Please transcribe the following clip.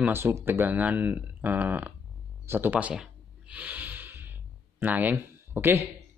Masuk tegangan satu pas ya. Nah, geng, oke.